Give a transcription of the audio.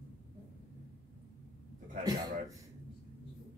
The caveat, right?